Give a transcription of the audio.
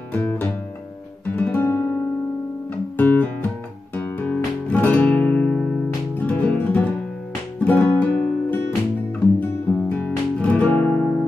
(no speech)